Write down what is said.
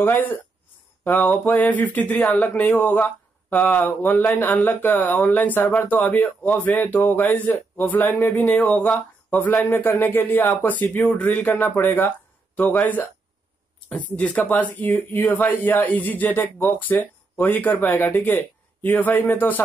तो guys Oppo A53 unlock नहीं होगा। Online unlock, online server तो अभी ऑफ है, तो गाइज ऑफलाइन में भी नहीं होगा। ऑफलाइन में करने के लिए आपको CPU drill करना पड़ेगा। तो गाइज जिसका पास UEFI या EasyJetX box है वही कर पाएगा, ठीक है। UEFI में तो।